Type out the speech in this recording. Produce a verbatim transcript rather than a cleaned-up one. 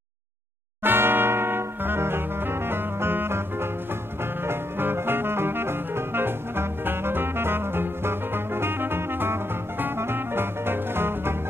(no speech)